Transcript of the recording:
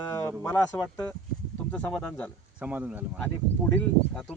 मला असं वाटतं तुमचं समाधान झालं. समाधान झालं मला. आणि पुढील.